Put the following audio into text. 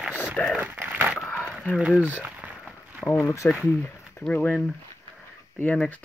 Stamp. There it is. Oh, it looks like he threw in the NXT.